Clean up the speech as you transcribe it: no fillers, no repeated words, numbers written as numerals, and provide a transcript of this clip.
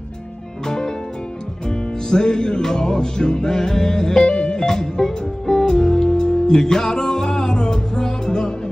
Say you lost your man. You got a lot of problems.